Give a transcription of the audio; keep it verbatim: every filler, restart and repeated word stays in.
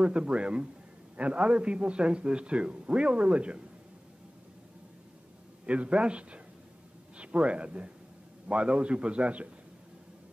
At the brim, and other people sense this too. Real religion is best spread by those who possess it.